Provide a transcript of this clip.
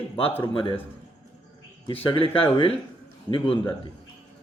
बाथरूममध्ये असते, ही सगळी काय होईल? निघून जाते.